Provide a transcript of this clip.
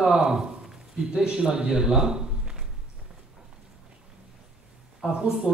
La Pitești și la Gherla a fost o